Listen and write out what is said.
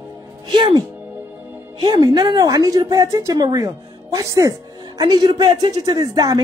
Hear me. Hear me. No, no, no. I need you to pay attention, Maria. Watch this. I need you to pay attention to this diamond.